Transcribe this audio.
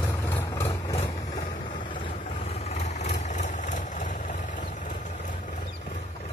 (no speech)